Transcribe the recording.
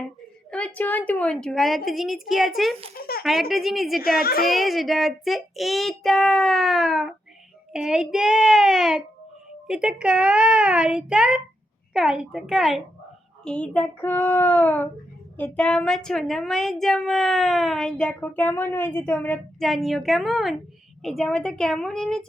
আমার চন্টু মন্টু। আর একটা জিনিস কি আছে? আর একটা জিনিস যেটা আছে সেটা হচ্ছে এটা। এই দেখ, এটা কার? এটা কার? এটা কার? এই দেখো, এটা আমার সোনা মায়ের জামা। এই দেখো কেমন হয়েছে, তোমরা জানিও কেমন এই জামাটা কেমন এনেছে।